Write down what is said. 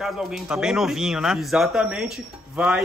Caso alguém Tá bem compre, novinho, né? Exatamente, vai.